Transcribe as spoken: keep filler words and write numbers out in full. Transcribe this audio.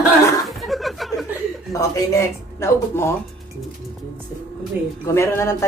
Okay, next. Naubos mo? Wait. Go, meron na lang tayo.